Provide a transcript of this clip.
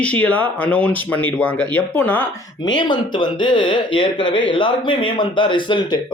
அஃபிஷியலாக அனௌன்ஸ் பண்ணிடுவாங்க. எப்போனா மே மந்த் வந்து ஏற்கனவே எல்லாருக்குமே மே மந்த் தான் ரிசல்ட்டு.